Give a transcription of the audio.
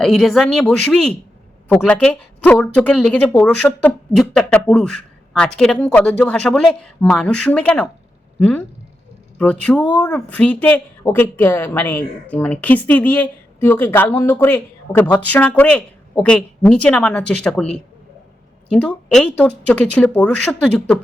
Eraser নিয়ে বসবি ফোকলাকে? তোর চোখের লেগেছে পৌরসত্বযুক্ত একটা পুরুষ। আজকে এরকম কদর্য ভাষা বলে মানুষ শুনবে কেন? প্রচুর ফ্রিতে ওকে মানে মানে খিস্তি দিয়ে তুই ওকে গালমন্দ করে, ওকে ভৎসনা করে ওকে নিচে নামানোর চেষ্টা করলি, কিন্তু এই তোর চোখে ছিল পৌরসত্বযুক্ত।